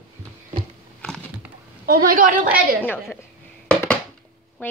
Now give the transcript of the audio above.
Oh my god, it landed. No.